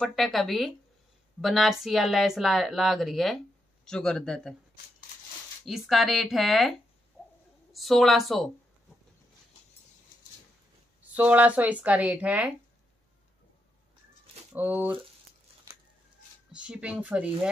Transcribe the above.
दुपट्टे का भी बनारसी या लेस लाग रही है चुगरदत। इसका रेट है 1600, 1600 इसका रेट है और शिपिंग फ्री है।